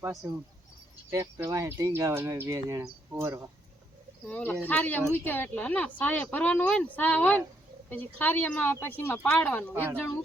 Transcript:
પાછું ટ્રેક્ટર વાહે ટીંગાવાનું હોય બે જણા ઓરવા. ઓલા ખારિયા મૂક્યા એટલે હે ને સાયા ભરવાનું હોય ને, સા હોય ને, પછી ખારિયામાં પછી એમાં પાડવાનું, એક જણ.